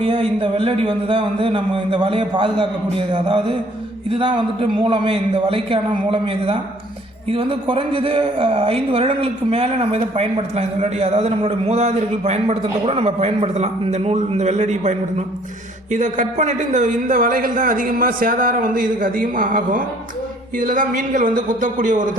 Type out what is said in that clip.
இந்த வெள்ளடி வந்து தான் வந்து நம்ம இந்த வலையை பாதுகாக்கக்கூடியது. அதாவது இதுதான் வந்துட்டு மூலமே, இந்த வலைக்கான மூலமே இதுதான். இது வந்து குறைஞ்சது 5 வருடங்களுக்கு மேலே நம்ம இதை பயன்படுத்தலாம். இந்த வெள்ளடி, அதாவது நம்மளுடைய மூதாதையர்கள் பயன்படுத்துறதை கூட நம்ம பயன்படுத்தலாம். இந்த நூல், இந்த வெள்ளடியை பயன்படுத்தணும். இதை கட் பண்ணிவிட்டு இந்த வலைகள் தான் அதிகமாக சேதாரம் வந்து இதுக்கு அதிகமாக ஆகும். இதில் தான் மீன்கள் வந்து குத்தக்கூடிய ஒரு.